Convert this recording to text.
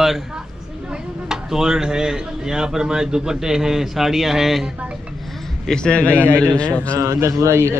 तोरण है, यहाँ पर हमारे दुपट्टे हैं, साड़ियाँ हैं, इस तरह का ये आइटम है। हाँ, अंदर पूरा ये।